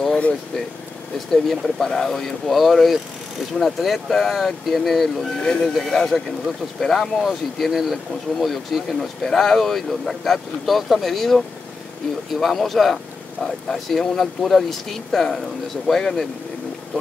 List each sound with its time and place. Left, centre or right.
0.1 s vehicle: centre
1.3 s speech: centre